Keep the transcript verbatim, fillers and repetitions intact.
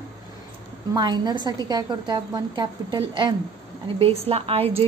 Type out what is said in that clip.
मायनरसाठी काय करतोय आपण? कॅपिटल एम आणि बेसला आय जे.